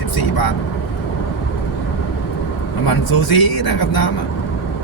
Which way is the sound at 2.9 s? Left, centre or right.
Left.